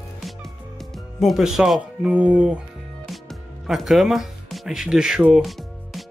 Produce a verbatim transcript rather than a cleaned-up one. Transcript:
Bom, pessoal, no, na cama a gente deixou.